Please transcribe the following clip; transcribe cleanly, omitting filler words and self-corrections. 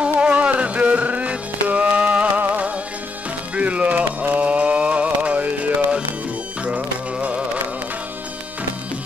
Derita bila ayah duka.